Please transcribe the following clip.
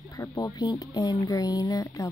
Purple, pink, and green.